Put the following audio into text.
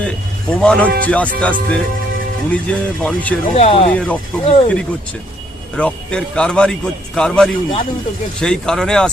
প্রমাণ হচ্ছে আস্তে আস্তে উনি যে মানুষের রক্ত নিয়ে রক্ত বিক্রি করছেন, রক্তের কারবারি উনি, সেই কারণে।